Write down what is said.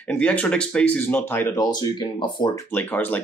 And the extra deck space is not tight at all, so you can afford to play cards like